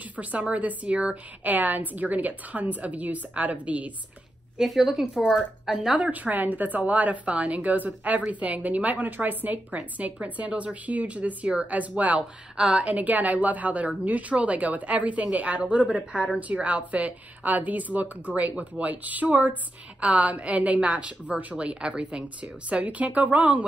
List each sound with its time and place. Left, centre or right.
0.1 s a woman's voice: right
4.6 s a woman's voice: centre
6.1 s a woman's voice: right
12.2 s a woman's voice: centre